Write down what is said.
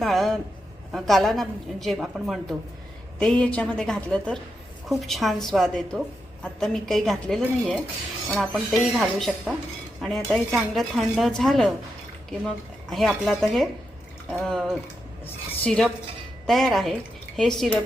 काळं कालानमक जे आपण म्हणतो तेही याच्यामध्ये घातलं तर खूप छान स्वाद येतो. आत्ता मी काही घातलेलं नाही आहे, पण आपण तेही घालू शकता. आणि आता हे चांगलं थंड झालं की मग हे आपलं आता हे सिरप तयार आहे. हे सिरप.